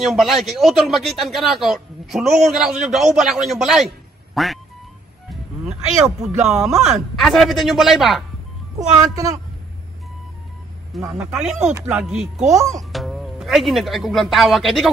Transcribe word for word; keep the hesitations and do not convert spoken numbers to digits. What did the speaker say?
Inyong balay kay utol makitan ka nako, sulungon ka nako sa inyong dauban ako ninyong balay. Ayaw pud laman. Asa na bitan inyong balay ba? Kuan ka nang na nakalimot lagi ko. Ay ginag ay kog lang tawa kay di ko.